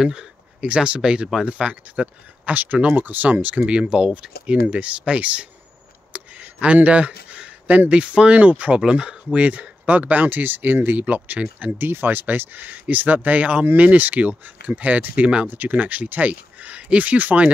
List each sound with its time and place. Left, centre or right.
0.0 s a sound: centre
0.7 s speech: right
2.5 s speech: right
6.1 s a sound: right
7.9 s speech: right
11.8 s speech: right